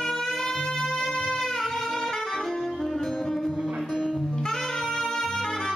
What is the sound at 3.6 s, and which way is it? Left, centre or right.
Music, centre.